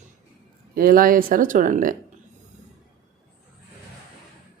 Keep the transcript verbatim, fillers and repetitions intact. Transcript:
ఎలా వేసారో చూడండి.